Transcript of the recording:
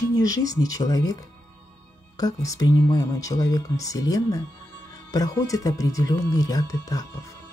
Жизни человек, как воспринимаемая человеком Вселенная, проходит определенный ряд этапов.